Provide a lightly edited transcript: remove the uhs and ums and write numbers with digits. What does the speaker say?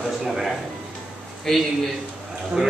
બસના ભરાયા. કઈ જગ્યાએ?